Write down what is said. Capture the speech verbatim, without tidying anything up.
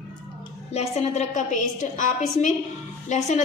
लहसुन अदरक का पेस्ट। आप इसमें लहसुन।